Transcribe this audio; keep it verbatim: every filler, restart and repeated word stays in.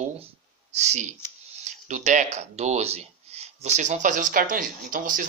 C. Do deca, doze. Vocês vão fazer os cartões. Então vocês